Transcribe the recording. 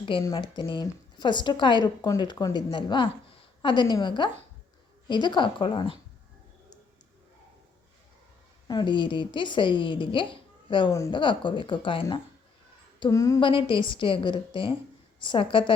ಏನು ಮಾಡ್ತೀನಿ, ಫಸ್ಟು ಕಾಯಿ ರುಬ್ಕೊಂಡು ಇಟ್ಕೊಂಡಿದ್ನಲ್ವ, ಅದನ್ನಿವಾಗ ಇದಕ್ಕೆ ಹಾಕ್ಕೊಳ್ಳೋಣ. ನೋಡಿ, ಈ ರೀತಿ ಸೈಡಿಗೆ ರೌಂಡಾಗಿ ಹಾಕ್ಕೋಬೇಕು ಕಾಯಿನ. ತುಂಬಾ ಟೇಸ್ಟಿಯಾಗಿರುತ್ತೆ, ಸಖತ್ತಾಗಿ.